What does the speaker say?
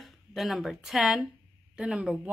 The number 10, the number 1.